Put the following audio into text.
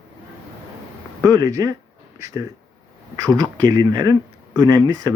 Böylece işte çocuk gelinlerin önemli.